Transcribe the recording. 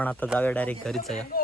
पण आता जाऊया डायरेक्ट घरीच जाऊया.